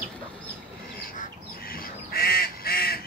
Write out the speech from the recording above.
(no speech)